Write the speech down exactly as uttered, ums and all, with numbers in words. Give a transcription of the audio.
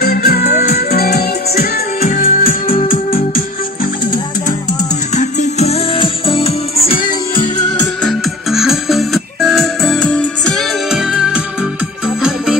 Birthday to you. Happy birthday to you. Happy birthday to you. Happy.